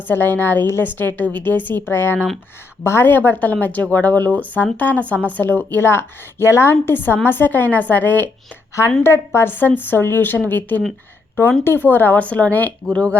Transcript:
సమస్యలైన real estate, విదేశీ ప్రయాణం, భార్యాభర్తల మధ్య గొడవలు, సంతాన సమస్యలు, ఇలా ఎలాంటి సమస్యకైనా సరే 100% సొల్యూషన్ వితిన్ 24 అవర్స్లోనే గురువుగారు.